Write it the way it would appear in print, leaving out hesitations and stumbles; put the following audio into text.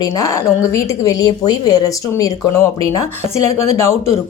அப்படின்னா உங்கள் வீட்டுக்கு வெளியே போய் ரெஸ்ட் ரூம் இருக்கணும் அப்படின்னா சிலருக்கு வந்து டவுட் இருக்கும்.